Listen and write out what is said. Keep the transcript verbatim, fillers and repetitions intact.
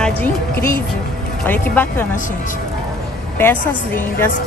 Incrível. Olha que bacana, gente. Peças lindas.